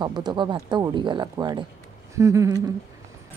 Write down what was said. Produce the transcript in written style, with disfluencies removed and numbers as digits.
ସବୁତକ ଭାତ ଉଡ଼ିଗଲା କୁଆଡ଼େ।